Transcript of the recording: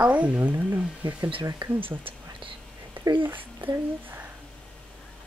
No, no, no. Here comes the raccoons. Let's watch. There he is. There he is.